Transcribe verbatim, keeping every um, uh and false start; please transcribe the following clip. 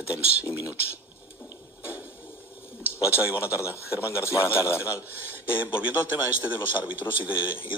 Temps i minuts. Hola, Xavi, bona tarda. Germán García, Radio Bona tarda. Nacional. Eh, volviendo al tema este de los árbitros y de, y